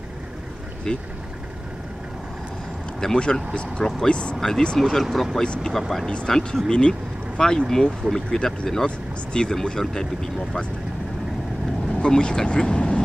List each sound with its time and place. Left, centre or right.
0.9 s speech: centre
3.0 s speech: centre
5.4 s speech: centre
5.7 s speech: centre
6.0 s speech: centre
12.0 s speech: centre